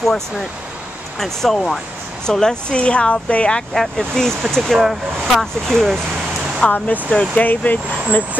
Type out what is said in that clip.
Enforcement, and so on. So let's see how they act, if these particular prosecutors, Mr. David.